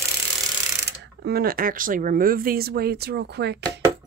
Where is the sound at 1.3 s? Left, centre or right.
Right.